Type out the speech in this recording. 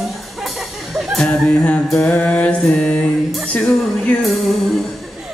Happy, happy birthday to you.